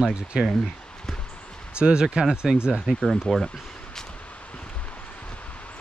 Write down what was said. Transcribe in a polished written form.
Legs are carrying me. So those are kind of things that I think are important.